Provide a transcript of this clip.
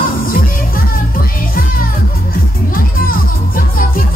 几号几号，来了，这个。